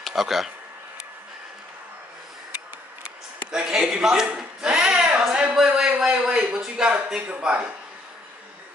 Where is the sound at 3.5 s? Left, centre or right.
Centre.